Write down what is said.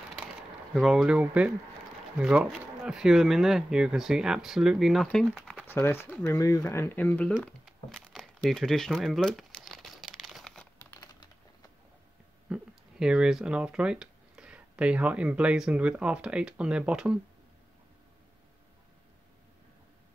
We've got a little bit. We've got a few of them in there. You can see absolutely nothing. So let's remove an envelope, the traditional envelope. Here is an After Eight. They are emblazoned with After Eight on their bottom.